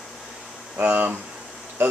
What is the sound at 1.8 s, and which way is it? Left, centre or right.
Speech, right.